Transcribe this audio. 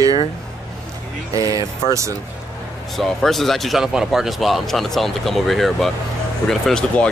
Here and Ferson. So Ferson's actually trying to find a parking spot. I'm trying to tell him to come over here, but we're gonna finish the vlog.